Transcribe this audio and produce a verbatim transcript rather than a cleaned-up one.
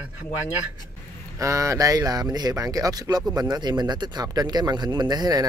Tham quan nha. À, đây là mình giới thiệu bạn cái ốp sức lốp của mình đó, thì mình đã tích hợp trên cái màn hình mình như thế này nè.